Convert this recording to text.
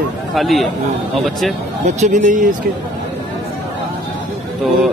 खाली है। और बच्चे? बच्चे भी नहीं है इसके। तो।